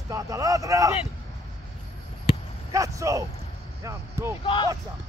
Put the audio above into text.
Stata ladra! Vieni! Cazzo! Andiamo, su, forza!